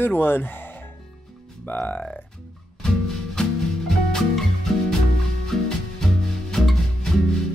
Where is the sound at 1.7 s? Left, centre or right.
Left.